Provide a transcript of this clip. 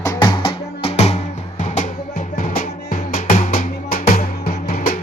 रघुबाईच्या नावाने, मुन्नी मामीच्या नावाने.